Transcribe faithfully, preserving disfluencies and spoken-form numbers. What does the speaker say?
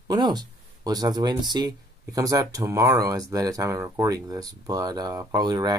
Who knows? We'll just have to wait and see. It comes out tomorrow as by the time I'm recording this, but uh, probably react.